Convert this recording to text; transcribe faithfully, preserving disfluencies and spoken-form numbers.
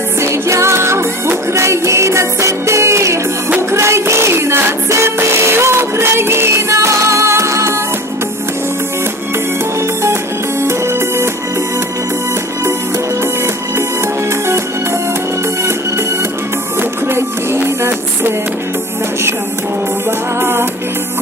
Це я, Україна, це ти, Україна, це ми, Україна. Україна — це наша мова.